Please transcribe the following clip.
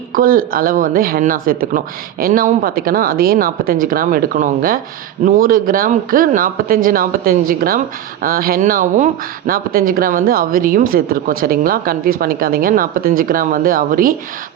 Equal அளவு வந்து henna சேர்த்துக்கணும். ஹென்னாவும் பார்த்திங்கன்னா அதே 45 கிராம் எடுக்கணுங்க. 100 கிராமுக்கு 45 கிராம் ஹென்னாவும் 45 கிராம் வந்து அவுரியும் சேர்த்துருக்கோம். சரிங்களா? கன்ஃபியூஸ் பண்ணிக்காதீங்க. 45 கிராம் வந்து அவுரி,